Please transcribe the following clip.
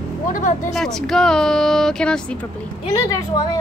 What about this Let's one? Go. Cannot see properly. You know there's one.